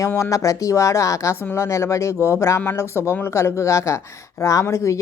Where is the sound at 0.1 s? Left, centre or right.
Left.